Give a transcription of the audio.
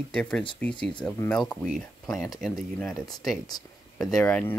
Different species of milkweed plant in the United States, but there are